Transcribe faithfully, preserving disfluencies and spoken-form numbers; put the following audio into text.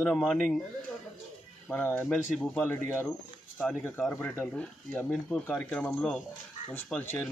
Morning మన MLC Bhupal Reddy గారు, స్థానిక కార్పొరేటర్లు ఈ అమీన్పూర్ కార్యక్రమంలో మున్సిపల్ చైర్మన్.